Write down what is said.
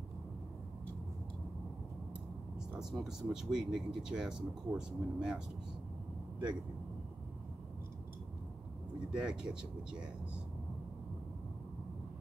Stop smoking so much weed, nigga, and get your ass on the course and win the Masters. Beg of you. Before your dad catch up with your ass.